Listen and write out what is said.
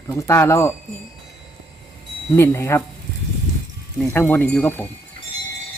หลวงตาเรา เน้นให้ครับ นี่ทั้งหมดนี่อยู่กับผม